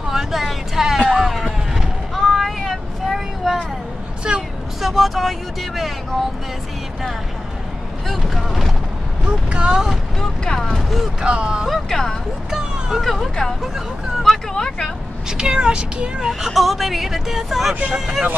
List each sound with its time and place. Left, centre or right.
0.1 s a sound: centre
1.1 s vehicle: centre
4.2 s a sound: centre
4.8 s speech: centre
8.1 s speech: centre
9.2 s speech: right
10.4 s speech: centre
11.1 s speech: centre
11.9 s speech: centre
12.4 s vehicle: centre
13.0 s speech: centre
14.5 s speech: centre
15.2 s speech: centre
16.3 s speech: centre